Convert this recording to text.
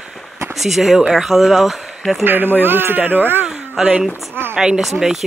Is niet zo heel erg. Hadden wel net een hele mooie route daardoor. Alleen het einde is een beetje